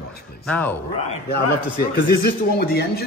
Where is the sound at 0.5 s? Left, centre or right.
Centre.